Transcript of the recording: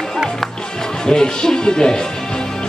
Ve şimdi de.